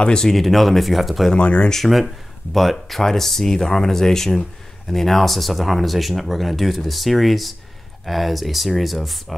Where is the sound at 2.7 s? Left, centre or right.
Centre.